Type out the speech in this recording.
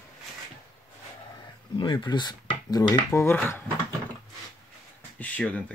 Ну і плюс другий поверх. І ще один.